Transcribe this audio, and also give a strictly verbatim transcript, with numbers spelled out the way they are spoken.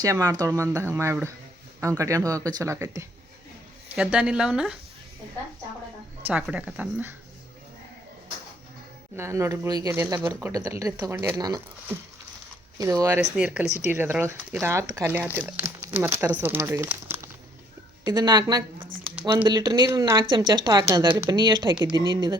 ಮಾಡ್ತಾಳೆ ಮಂದ ಹಂಗೆ ಮಾಡಿಬಿಡು. ಅವ್ನು ಕಟ್ಕೊಂಡು ಹೋಗೋಕೆ ಚಲೋ ಆಕೈತಿ. ಎದ್ದಾನಿಲ್ಲ ಅವನ? ಚಾ ಕುಡಿಯಾಕತ್ತಾನ. ನಾನು ನೋಡ್ರಿ, ಗುಳಿಗೆ ಅದೆಲ್ಲ ಬರ್ದು ಕೊಟ್ಟಿದ್ರಲ್ರಿ, ತೊಗೊಂಡೇರಿ ನಾನು. ಇದು O R S ನೀರು ಕಲಸಿಟ್ಟಿರಿ ಅದ್ರೊಳಗೆ. ಇದು ಆತು, ಖಾಲಿ ಆತಿದು, ಮತ್ತೆ ತರಿಸ್ಬೇಕು ನೋಡ್ರಿ ಇದು. ಇದು ನಾಲ್ಕು ನಾಲ್ಕು ಒಂದು ಲೀಟ್ರ್ ನೀರು ನಾಲ್ಕು ಚಮಚ ಅಷ್ಟು ಹಾಕಂದ್ರಿಪ್ಪ. ನೀ ಎಷ್ಟು ಹಾಕಿದ್ದಿ ನೀನು ಇದಕ್ಕೆ?